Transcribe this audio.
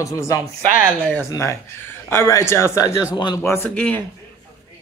Was on fire last night. All right, y'all. So I just want to once again.